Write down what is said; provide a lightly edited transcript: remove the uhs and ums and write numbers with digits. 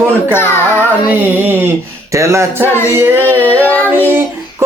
কানি ঠেলা চালিয়ে আমি।